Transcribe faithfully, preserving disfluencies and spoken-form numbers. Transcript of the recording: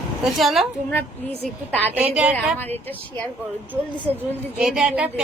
তো চলো। তোমরা প্লিজ একটু তাড়াতাড়ি করে এটা একটা- আমার এটা শেয়ার করো, জলদি সে জলদি। এটা একটা।